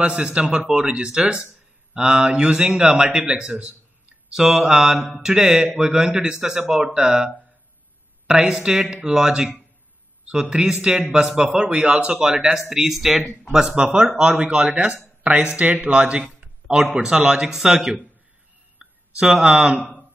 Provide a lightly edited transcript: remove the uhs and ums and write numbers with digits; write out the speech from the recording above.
System for four registers using multiplexers. So today we're going to discuss about tristate logic. So three-state bus buffer, we also call it as three-state bus buffer, or we call it as tri-state logic outputs or logic circuit. So